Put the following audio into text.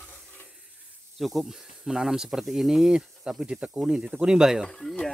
Cukup menanam seperti ini, tapi ditekuni, ditekuni Mbah ya. Iya.